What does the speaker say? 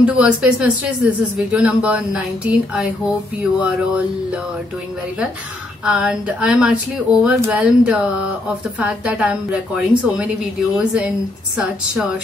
To Workspace Mysteries. This is video number 19. I hope you are all doing very well, and I am actually overwhelmed of the fact that I am recording so many videos in such a